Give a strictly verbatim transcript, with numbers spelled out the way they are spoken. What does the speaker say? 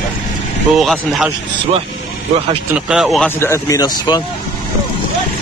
وغاسن حاجة الصباح وحاجه تنقى وغاسن الاثمنه الصفا.